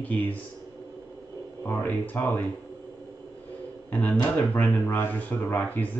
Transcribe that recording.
Yankees, R.A. Tolley. And another Brendan Rodgers for the Rockies.